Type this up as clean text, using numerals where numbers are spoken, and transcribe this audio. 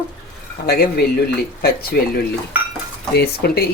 అలాగే వెల్లుల్లి, పచ్చి వెల్లుల్లి వేసుకుంటే.